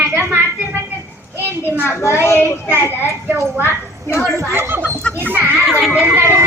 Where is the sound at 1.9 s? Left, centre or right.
Left.